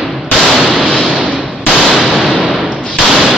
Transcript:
(no speech)